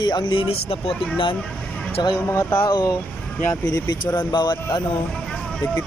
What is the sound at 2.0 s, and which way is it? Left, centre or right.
Speech, left.